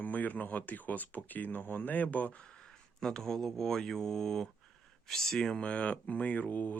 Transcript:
Мирного, тихого, спокійного неба над головою. Всім миру.